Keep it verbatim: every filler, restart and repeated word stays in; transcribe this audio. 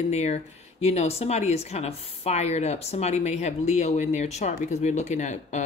In there, you know, somebody is kind of fired up. Somebody may have Leo in their chart because we're looking at uh,